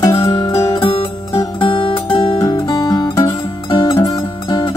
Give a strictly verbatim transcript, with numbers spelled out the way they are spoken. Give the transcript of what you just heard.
(no speech)